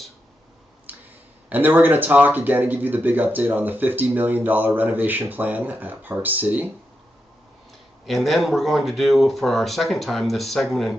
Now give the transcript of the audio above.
And then we're going to talk again and give you the big update on the $50 million renovation plan at Park City. And then we're going to do, for our second time, this segment.